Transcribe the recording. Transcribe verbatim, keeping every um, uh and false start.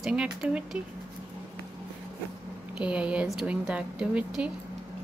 Activity. K I is doing the activity.